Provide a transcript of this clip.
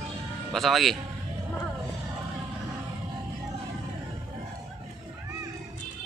Pasang lagi.